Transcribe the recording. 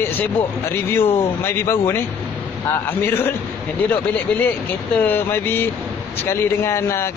Sibuk review Myvi baru ni. Amirul dia duk belek-belek kereta Myvi sekali dengan.